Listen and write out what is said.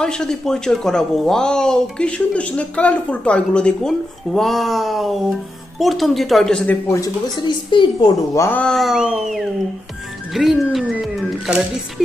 সাথে পরিচয় করাবো। ওয়াও, কি সুন্দর সুন্দর কালারফুল টয়গুলো দেখুন। ওয়াও, প্রথম যে টয়টার সাথে পরিচয় করবো সেটা speed boat. Wow, green colour speed.